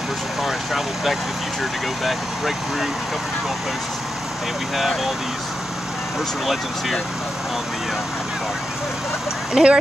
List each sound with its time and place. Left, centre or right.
0.4 s vehicle: centre
1.6 s speech: centre
4.7 s speech: centre
6.4 s speech: centre
9.5 s speech: centre